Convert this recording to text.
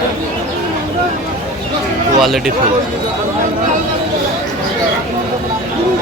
Quality full.